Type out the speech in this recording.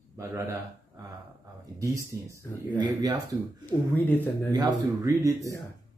But rather these things. We have to read it and then we have to read it.